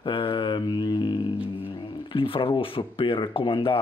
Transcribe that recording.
l'infrarosso per comandare.